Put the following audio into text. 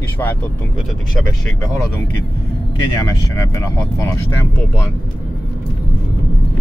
Is váltottunk, ötödik sebességbe haladunk itt, kényelmesen ebben a 60-as tempóban.